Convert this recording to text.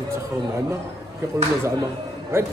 يتسخروا معنا، كيقولوا لنا زعما غير.